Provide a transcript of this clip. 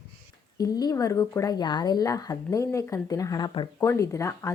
ಇಲ್ಲಿವರೆಗೂ ಕೂಡ ಯಾರೆಲ್ಲ 15ನೇ ಕಂತಿನ ಹಣ ಪಡ್ಕೊಂಡಿದ್ದೀರಾ.